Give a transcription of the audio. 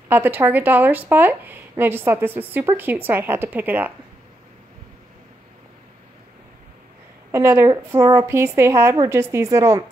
at the Target dollar spot, and I just thought this was super cute, so I had to pick it up. Another floral piece they had were just these little